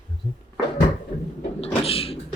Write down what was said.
그래서 터치.